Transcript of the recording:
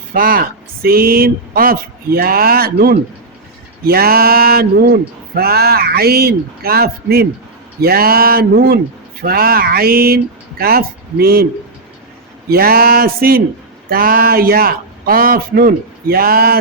ফা সিন কফ ইয়া নুন, ইয়া নুন ফা আইন কাফ মিম, ইয়া নুন ফা আইন কাফ মিম। ইয়াসিন তা ইয়া কফ নুন, ইয়া।